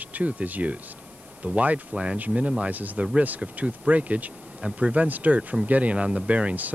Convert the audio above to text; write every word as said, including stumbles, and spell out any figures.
Tooth is used. The wide flange minimizes the risk of tooth breakage and prevents dirt from getting on the bearing surface.